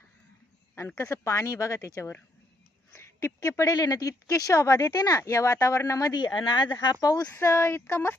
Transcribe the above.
आणि कसं पाणी बघा त्याच्यावर टिपके पडेले ना, ती इतके शोभा देते ना या वातावरणामध्ये. आणि आज हा पाऊस इतका मस्त.